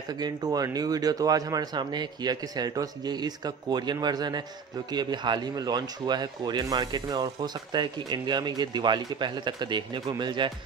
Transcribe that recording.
Again to our new video. तो आज हमारे सामने है किया की सेल्टोस। ये इसका कोरियन वर्जन है जो कि अभी हाल ही में लॉन्च हुआ है कोरियन मार्केट में, और हो सकता है कि इंडिया में ये दिवाली के पहले तक का देखने को मिल जाए।